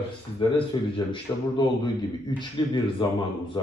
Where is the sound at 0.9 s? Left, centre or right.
Centre.